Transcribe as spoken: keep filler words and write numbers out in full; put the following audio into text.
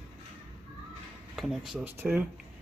Connects those two.